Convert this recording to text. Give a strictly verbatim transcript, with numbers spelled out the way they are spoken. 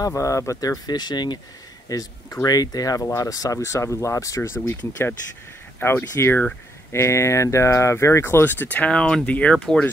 But their fishing is great. They have a lot of Savusavu lobsters that we can catch out here, and uh, very close to town. The airport is